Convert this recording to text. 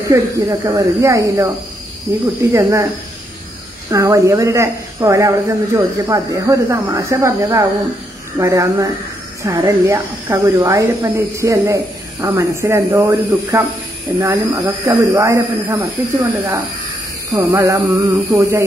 ഒരുക്കിയതൊക്കെ വെറുതെ ആയില്ലോ. ഈ കുട്ടി ചെന്ന് ആ വലിയവരുടെ പോലെ അവിടെ ചെന്ന് ചോദിച്ചപ്പോൾ അദ്ദേഹം ഒരു തമാശ പറഞ്ഞതാവും വരാന്ന്. സാരല്ല, ഒക്കെ ഗുരുവായൂരപ്പന്റെ ഇച്ഛയല്ലേ. ആ മനസ്സിലെന്തോ ഒരു ദുഃഖം, എന്നാലും അതൊക്കെ ഗുരുവായൂരപ്പന് സമർപ്പിച്ചുകൊണ്ടതാ. കോമളം കൂജ.